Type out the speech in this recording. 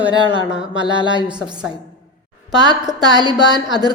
ഒരാളാണ് മലാല യൂസഫ്സായി. പാക് താലിബാൻ.